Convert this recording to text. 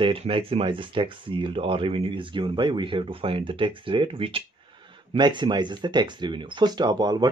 That maximizes tax yield or revenue is given by, we have to find the tax rate which maximizes the tax revenue. First of all, what